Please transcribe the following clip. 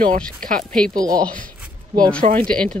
Not cut people off while trying to enter